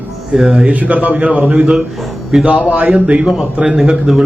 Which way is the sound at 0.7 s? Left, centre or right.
Right.